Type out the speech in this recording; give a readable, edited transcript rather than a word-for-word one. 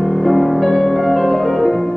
(no speech)